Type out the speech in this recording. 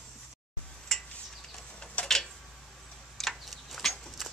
(no speech)